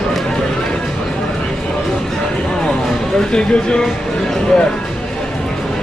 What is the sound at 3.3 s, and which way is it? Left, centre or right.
Speech, left.